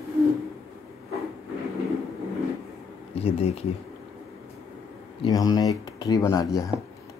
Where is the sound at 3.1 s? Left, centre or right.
Left.